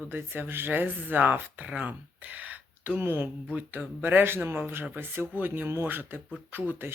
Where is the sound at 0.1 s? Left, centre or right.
Right.